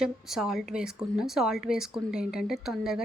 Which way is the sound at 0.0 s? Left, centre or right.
Centre.